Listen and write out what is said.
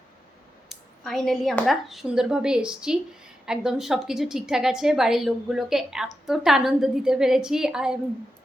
Finally আমরা সুন্দরভাবে এসছি, একদম সব কিছু ঠিকঠাক আছে। বাড়ির লোকগুলোকে এতটা আনন্দ দিতে পেরেছি। I am.